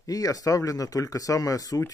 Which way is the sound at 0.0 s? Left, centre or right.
Left.